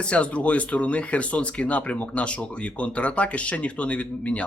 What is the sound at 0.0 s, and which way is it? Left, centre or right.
Speech, left.